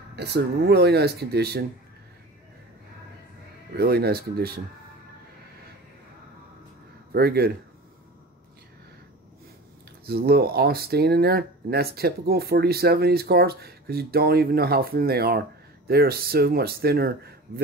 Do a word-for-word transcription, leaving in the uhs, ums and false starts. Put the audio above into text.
It's a really nice condition. Really nice condition. Very good. There's a little off stain in there, and that's typical for these seventies cars because you don't even know how thin they are. They are so much thinner.